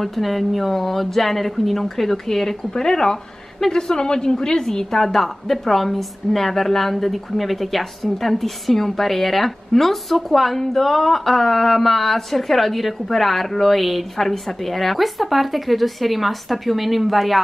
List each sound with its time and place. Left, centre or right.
0.0 s a woman's voice: centre; by 4.8 s left
4.9 s a woman's voice: centre
10.6 s a sound: centre
14.1 s a woman's voice: centre